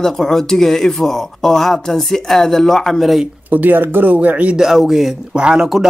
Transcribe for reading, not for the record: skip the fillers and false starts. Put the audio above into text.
Qaxootiga ee Ifo oo haatan si aada loo camiray u diyaargarowga ciidda awgeed, waxaana ku.